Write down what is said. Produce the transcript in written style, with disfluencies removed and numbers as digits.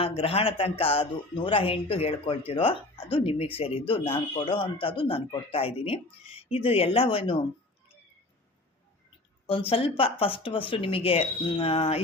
ಗ್ರಹಣ ತನಕ ಅದು 108 ಹೇಳ್ಕೊಳ್ತೀರೋ ಅದು ನಿಮಗೆ ಸೇರಿದ್ದು. ನಾನು ಕೊಡೋ ಅಂಥದ್ದು ನಾನು ಕೊಡ್ತಾಯಿದ್ದೀನಿ. ಇದು ಎಲ್ಲವನ್ನು ಒಂದು ಸ್ವಲ್ಪ ಫಸ್ಟು ನಿಮಗೆ.